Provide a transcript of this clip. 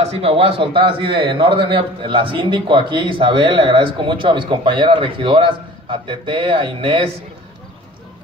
Así me voy a soltar así de en orden, la síndico aquí, Isabel, le agradezco mucho a mis compañeras regidoras, a Tete, a Inés.